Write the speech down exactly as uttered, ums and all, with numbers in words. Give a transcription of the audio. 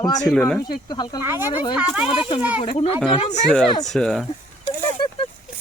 ছিল না? মানুষ একটু হালকা হালকা করে হয়েছে তোমাদের সঙ্গে পড়ে। আচ্ছা আচ্ছা।